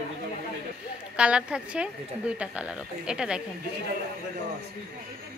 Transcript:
Colour থাকছে দুইটা colour. এটা দেখেন।